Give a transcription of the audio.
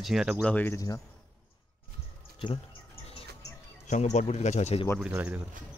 ঝিঙাটা বুড়া হয়ে গেছে ঝিঙা। চলুন, সঙ্গে বটবটির গাছ আছে, এই যে বটবটি ধরা আছে দেখুন।